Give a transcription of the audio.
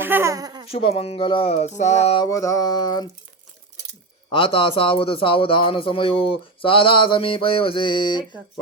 शुभमंगल सावधान. आता सावध सावधान समयो साधा समीपैवसे.